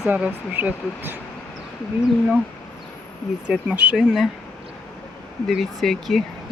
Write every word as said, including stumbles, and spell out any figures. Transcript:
Зараз вже тут вільно, їздять машини. Дивіться, які.